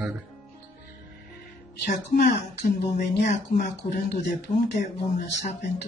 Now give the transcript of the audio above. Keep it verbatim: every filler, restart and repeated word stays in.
Și acum, când vom veni acum cu rândul de puncte, vom lăsa pentru